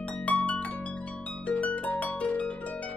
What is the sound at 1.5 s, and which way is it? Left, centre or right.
Harp, left.